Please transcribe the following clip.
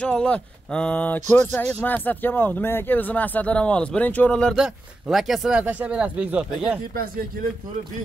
Inshaalloh ko'rsangiz maqsadga muvofiq. Demak, bizni maqsadlar ham olasiz. Birinchi o'rinlarda lokatsiyalar tashlab berasiz, Bekzod aka. Tepasiga kelib ko'rib.